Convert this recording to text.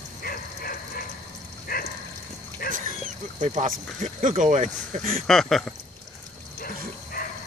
Play possum. He'll go away.